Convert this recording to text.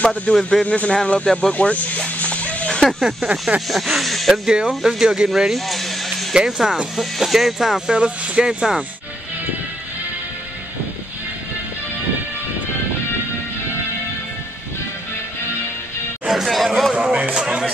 About to do his business and handle up that book work. That's Gil. That's Gil getting ready. Game time. It's game time, fellas. It's game time.